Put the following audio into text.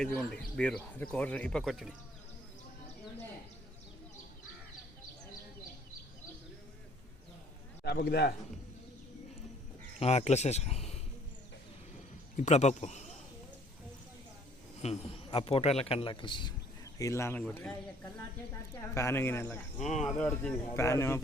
ఇది ఉండి బీరు అది కోర ఇప్పకొచ్చండి. ಬಗ್ದ. క్లసెస్ ఇప్పుడు పప్పు ఆ ಫೋಟೋ ಎಲ್ಲ ಕಂಡ್ಲ ಕ್ಲಸ್ ಇಲ್ಲ ಅನ್ನೋ ಗೊತ್ತಿಲ್ಲ. ಫ್ಯಾನ್ ಗೀನೆಲ್ಲ. ಹ್ಞೂ, ಅದು ಆಡ್ತೀನಿ. ಫ್ಯಾನ್.